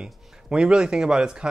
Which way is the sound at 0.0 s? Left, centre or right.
Centre.